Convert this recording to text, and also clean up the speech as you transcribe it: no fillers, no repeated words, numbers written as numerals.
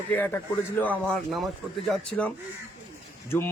Attack করেছিল, আমার নামাজ পড়তে যাচ্ছিলাম।